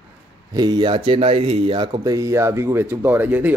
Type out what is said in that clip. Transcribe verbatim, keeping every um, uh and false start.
Thì uh, trên đây thì uh, công ty uh, VQViet chúng tôi đã giới thiệu.